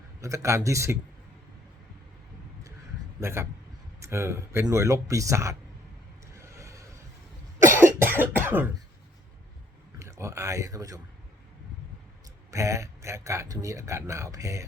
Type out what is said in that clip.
รัชกาลที่10นะครับ เป็นหน่วยรบปีศาจ อ๋ออายท่านผู้ชม แพ้อากาศช่วงนี้อากาศหนาวแพ้